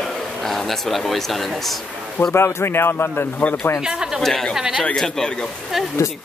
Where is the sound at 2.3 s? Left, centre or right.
Left.